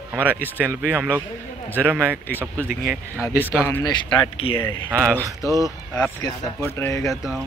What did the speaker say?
हमारा इस चैनल पे हम लोग जरूर मैं सब कुछ दिखेंगे। अभी तो हमने स्टार्ट किया है। हाँ। दोस्तों आपके सपोर्ट रहेगा तो हम।